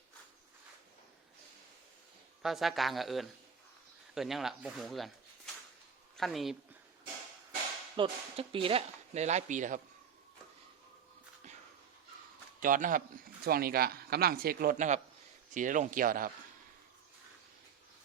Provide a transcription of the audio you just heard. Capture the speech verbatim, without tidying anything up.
ภาษากลางก็เอิน เอินหยังละบ่หูคือกัน คันนี้ รถจักปีแล้วได้หลายปีแล้วครับ จอดนะครับ ช่วงนี้ก็กำลังเช็ครถนะครับสีได้ลงเกียวนะครับ